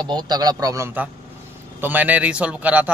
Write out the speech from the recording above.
बहुत तगड़ा प्रॉब्लम था, तो मैंने रिसॉल्व करा था।